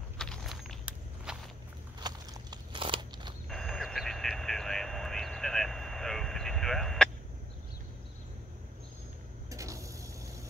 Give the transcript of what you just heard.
Clear 52 2 lane 1 East, 10 052 out.